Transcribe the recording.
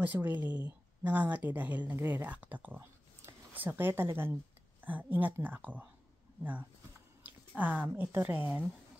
Was really nangangati dahil nagre-react ako. So, kaya talagang ingat na ako. Na. Ito rin,